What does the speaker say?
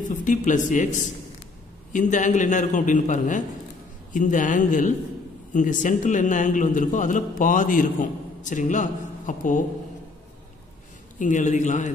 50 plus X. இந்த angle என்ன இருக்கும் அப்படின்னு பாருங்கள். இந்த ஆங்கிள் இங்கே சென்டரில் என்ன ஆங்கிள் வந்திருக்கோ அதில் பாதி இருக்கும். சரிங்களா? அப்போது இங்கே எழுதிக்கலாம்.